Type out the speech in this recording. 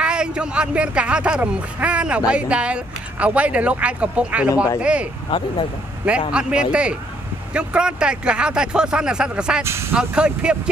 ឯងខ្ញុំអត់មានគេហៅថារំខានអ្វីដែលលោកឯងកំពុងអនុវត្តទេ អត់ទេនៅ ណែអត់មានទេខ្ញុំគ្រាន់តែគេហៅថាធ្វើសន្និសីទកាសែតឲ្យឃើញភាព។